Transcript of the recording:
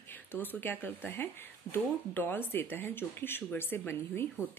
तो उसको क्या करता है, दो डॉल्स देता है जो कि शुगर से बनी हुई होती।